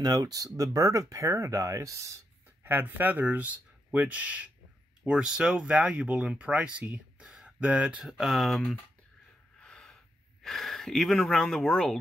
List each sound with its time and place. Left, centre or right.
0.0 s speech: right
2.6 s speech: right
8.0 s speech: centre
9.6 s snort: centre
10.4 s speech: centre